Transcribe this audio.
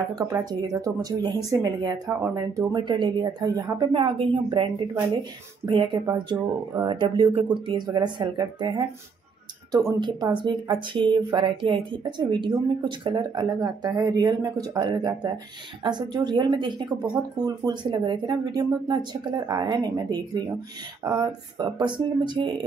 का कपड़ा चाहिए था तो मुझे यहीं से मिल गया था और मैंने 2 मीटर ले लिया था। यहाँ पे मैं आ गई हूँ ब्रांडेड वाले भैया के पास जो W के कुर्तीज़ वगैरह सेल करते हैं, तो उनके पास भी एक अच्छी वैरायटी आई थी। अच्छा, वीडियो में कुछ कलर अलग आता है, रियल में कुछ अलग आता है। ऐसा जो रियल में देखने को बहुत कूल कूल से लग रहे थे ना, वीडियो में उतना अच्छा कलर आया नहीं, मैं देख रही हूँ। पर्सनली मुझे।